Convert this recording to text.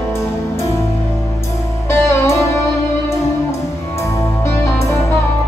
(no speech)